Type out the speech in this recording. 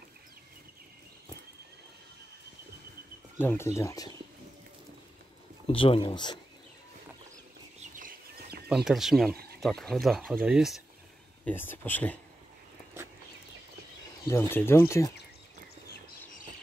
Идемте, идемте. Джониус. Пантершмен. Так, вода есть? Есть, пошли. Идемте, идемте.